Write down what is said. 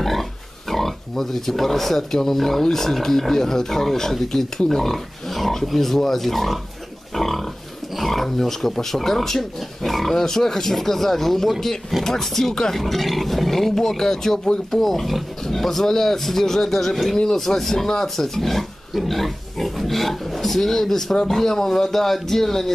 Смотрите, поросятки, он у меня лысенькие бегают, хорошие такие, тьфу на них, чтоб не сглазить. Кормежка пошла. Короче, что я хочу сказать. Глубокий подстилка, глубокая, теплый пол позволяет содержать даже при минус 18. Свиней без проблем, он вода отдельно, не